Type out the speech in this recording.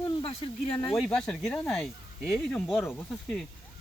কোন বাঁশের গিরা নাই? ওই বাঁশের গিরা নাই, এইরকম বড়, বুঝছিস কি?